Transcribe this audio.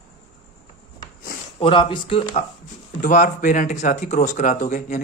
और आप इसको ड्वार्फ पेरेंट के साथ ही क्रॉस करा दोगे, यानी।